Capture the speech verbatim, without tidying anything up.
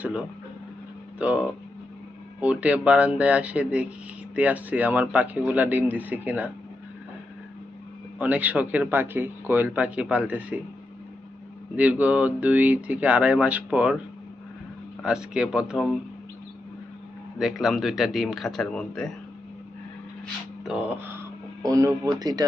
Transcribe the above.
ছিল। তো উঠে বারান্দায় আসে দেখতে আসছি আমার পাখিগুলা ডিম দিছে কিনা। অনেক শখের পাখি, কোয়েল পাখি পালতেছি। দীর্ঘ দুই থেকে আড়াই মাস পর আজকে প্রথম দেখলাম দুইটা ডিম খাঁচার মধ্যে। তো অনুভূতিটা।